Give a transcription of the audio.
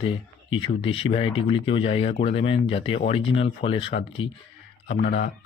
কিছু দেশি ভ্যারাইটিগুলিকেও জায়গা করে দেবেন, যাতে অরিজিনাল ফলের স্বাদটি আপনারা।